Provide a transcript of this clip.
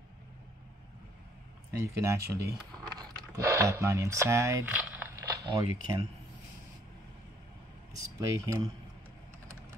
And you can actually put Batman inside, or you can display him.